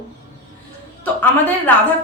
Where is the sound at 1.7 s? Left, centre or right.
Centre.